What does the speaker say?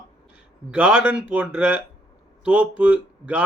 Garden போன்ற தோப்பு.